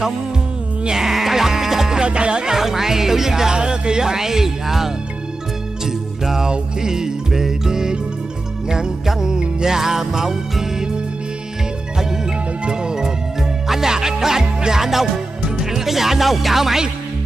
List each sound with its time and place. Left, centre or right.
1.1 s music: centre
2.0 s music: right
2.5 s speech: centre
5.9 s music: centre
9.7 s speech: centre
12.6 s music: right
13.4 s music: centre
14.8 s speech: centre